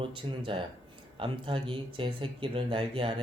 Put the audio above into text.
치는 자여. 암탉이 제 새끼를 날개 아래.